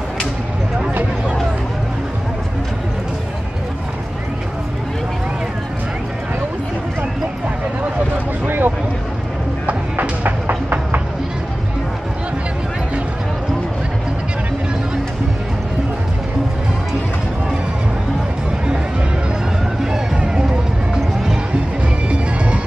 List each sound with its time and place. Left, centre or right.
8.5 s a sound: right
9.7 s clip-clop: right
20.2 s music: centre